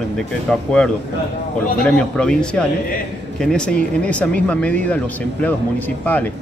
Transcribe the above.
En decreto acuerdo con los gremios provinciales, que en esa misma medida los empleados municipales.